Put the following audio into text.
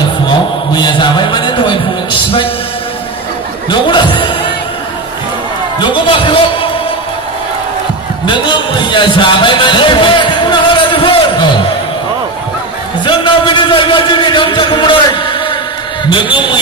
फुङाव मैया जाबाय माने दहाय फुङाव खिबाय। नंगौना नंगौ? बाख्रिखौ नोङो मैया जाबाय माने। रायजोफोर, जोंनाव बेनो जाहैबाय जोंनि दामजाखौ। नोङो।